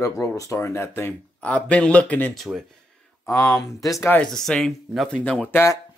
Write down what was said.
Up Rotostar in that thing. I've been looking into it. This guy is the same. Nothing done with that.